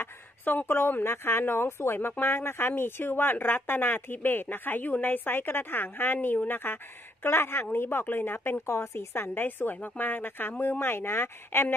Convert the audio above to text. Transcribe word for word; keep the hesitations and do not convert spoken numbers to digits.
ทรงกลมนะคะ น้องสวยมากๆนะคะ มีชื่อว่ารัตนาธิเบศนะคะ อยู่ในไซส์กระถาง ห้า นิ้วนะคะ กระถางนี้บอกเลยนะ เป็นกอสีสันได้สวยมากๆนะคะ มือใหม่นะแอม